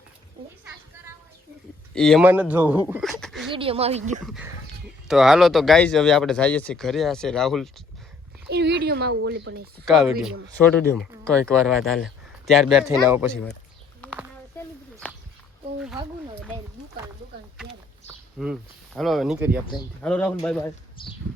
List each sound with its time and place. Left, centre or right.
2.0 s speech: centre
3.5 s speech: centre
4.3 s speech: centre
8.4 s speech: right
9.8 s speech: centre
13.3 s speech: centre
15.0 s a sound: centre
18.1 s a sound: centre
18.9 s speech: centre